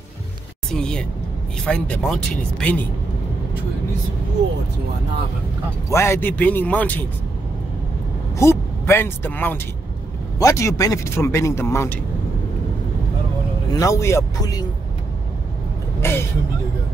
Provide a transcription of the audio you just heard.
Here, you find the mountain is burning. Why are they burning mountains? Who burns the mountain? What do you benefit from burning the mountain? Now we are pulling.